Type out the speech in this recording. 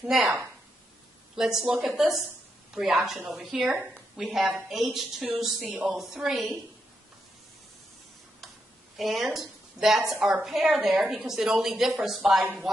Now, let's look at this reaction over here. We have H2CO3, and that's our pair there because it only differs by